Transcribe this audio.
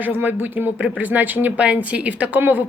В майбутньому при призначенні пенсії, і в такому